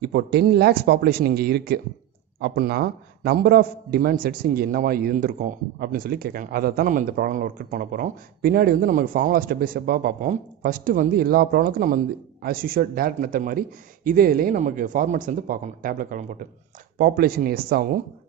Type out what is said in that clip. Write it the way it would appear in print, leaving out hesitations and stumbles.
இப்போ 10 லேக்ஸ் பாப்புலேஷன் இங்கே இருக்குது அப்படின்னா number of demand sets இங்கே என்னவா இருந்திருக்கும் அப்படின்னு சொல்லி கேட்காங்க. அதை தான் நம்ம இந்த ப்ராப்ளமில் ஒர்க் அவுட் பண்ண போகிறோம். பின்னாடி வந்து நமக்கு formula step by ஸ்டெப்பாக பார்ப்போம். ஃபஸ்ட்டு வந்து எல்லா ப்ராப்ளமுக்கும் நம்ம வந்து as usual direct method மாதிரி இதே இதுலேயே நமக்கு ஃபார்மேட்ஸ் வந்து பார்க்கணும். டேப்ல காலம் போட்டு பாப்புலேஷன் எஸ்ஸாகவும்.